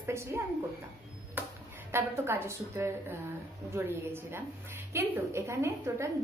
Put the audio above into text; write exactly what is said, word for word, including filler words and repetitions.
Specially আমি করতাম। তারপর তো কাজের সূত্রে জড়িয়ে গেছিলাম, কিন্তু এখানে টোটাল।